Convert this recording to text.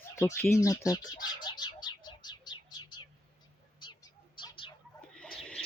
Спокійно так.